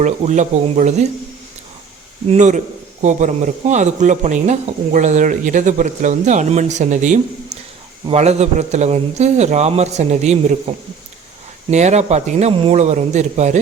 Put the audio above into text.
உள்ளே போகும் பொழுது இன்னொரு கோபுரம் இருக்கும். அதுக்குள்ளே போனீங்கன்னா உங்களது இடதுபுறத்தில் வந்து அனுமன் சன்னதியும் வலதுபுறத்தில் வந்து ராமர் சன்னதியும் இருக்கும். நேராக பார்த்தீங்கன்னா மூலவர் வந்து இருப்பார்.